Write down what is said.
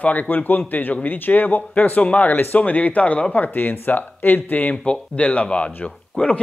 Fare quel conteggio che vi dicevo per sommare le somme di ritardo alla partenza e il tempo del lavaggio. Quello che